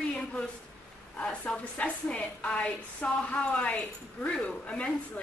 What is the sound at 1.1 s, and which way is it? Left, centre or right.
A woman's voice, left.